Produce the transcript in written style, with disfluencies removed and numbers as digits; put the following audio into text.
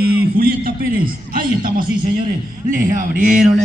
Julieta Pérez. Ahí estamos así, señores. Les abrieron.